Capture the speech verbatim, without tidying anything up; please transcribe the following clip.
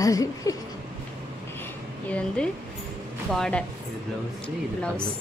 இது வந்து பார்டர். இது ப்ளவுஸு, இது ப்ளவுஸ்.